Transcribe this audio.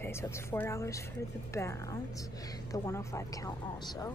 Okay, so it's $4 for the Bounce, the 105 count also.